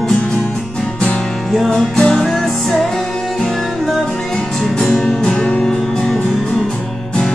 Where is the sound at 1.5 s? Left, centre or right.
Centre.